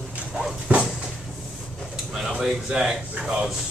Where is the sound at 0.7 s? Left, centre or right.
Right.